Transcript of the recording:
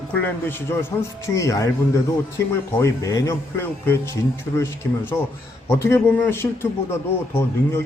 오클랜드 시절 선수층이 얇은데도 팀을 거의 매년 플레이오프에 진출을 시키면서 어떻게 보면 실트보다도 더 능력이